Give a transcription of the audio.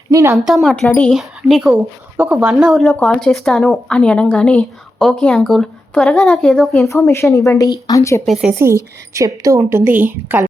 నేను అంతా మాట్లాడి నీకు ఒక 1 అవర్లో కాల్ చేస్తాను అని అనగానే, ఓకే అంకుల్, త్వరగా నాకు ఏదో ఒక ఇన్ఫర్మేషన్ ఇవ్వండి అని చెప్పేసేసి చెప్తూ ఉంటుంది.